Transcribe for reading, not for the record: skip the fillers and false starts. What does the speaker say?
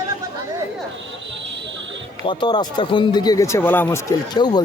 কত রাস্তা কোন দিকে গেছে বলা মুশকিল, কেউ বল।